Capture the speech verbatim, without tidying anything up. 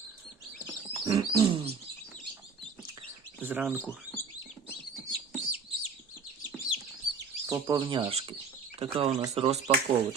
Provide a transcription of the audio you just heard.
Зранку. Поповняшки. Така у нас розпаковочка.